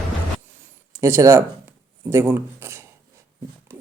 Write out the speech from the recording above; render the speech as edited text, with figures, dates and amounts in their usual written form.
এছাড়া দেখুন।